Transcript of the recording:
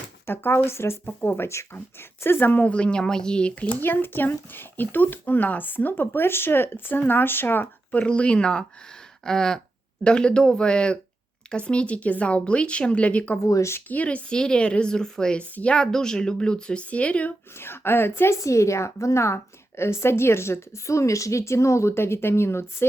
Така ось розпаковочка. Це замовлення моєї клієнтки. І тут у нас, ну, по-перше, це наша перлина доглядової косметики за обличчям для вікової шкіри, серія Resurface. Я дуже люблю цю серію. Ця серія, вона содержит суміш ретинолу та вітаміну С.